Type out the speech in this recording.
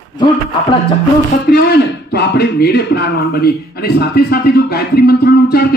જો આપણા ચક્રો સક્રિય હોય ને તો આપણે મેળે પ્રાણવાન બની. અને સાથે સાથે જો ગાયત્રી મંત્રનો ઉચ્ચાર.